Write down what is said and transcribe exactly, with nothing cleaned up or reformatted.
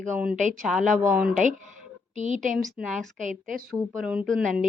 ఉంటాయి, చాలా బాగుంటాయి. టీ టైమ్ స్నాక్స్కి అయితే సూపర్ ఉంటుందండి.